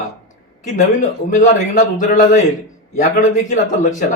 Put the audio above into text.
की नवीन उमेदवार रिंगणात उतरला जाईल, याकडे देखील आता लक्ष.